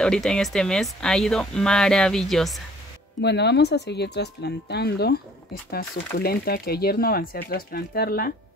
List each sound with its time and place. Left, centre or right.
0.0 s speech: centre
3.2 s speech: left
6.1 s speech: left